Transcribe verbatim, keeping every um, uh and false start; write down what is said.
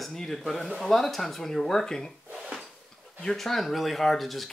Needed, but a lot of times when you're working, you're trying really hard to just